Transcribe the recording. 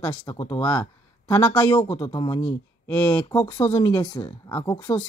したことは、田中陽子とともに、告訴済みです。告訴。